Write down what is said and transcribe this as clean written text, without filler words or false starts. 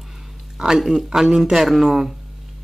All'interno.